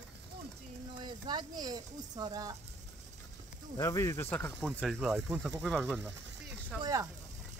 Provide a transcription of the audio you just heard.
Punčino je zadnje usora. Evo vidite sad kako Punca izgleda. I Punca, koliko imaš godina? Koja?